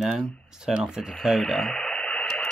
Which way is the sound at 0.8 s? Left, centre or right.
Centre.